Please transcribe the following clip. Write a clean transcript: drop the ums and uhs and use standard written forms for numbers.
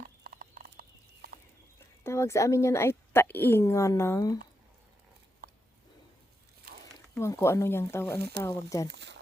Tawag sa amin yan ay tainga ng... Ewan ko ano yung tawag, anong tawag dyan.